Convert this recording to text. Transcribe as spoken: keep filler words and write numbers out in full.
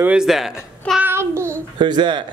Who is that? Daddy. Who's that?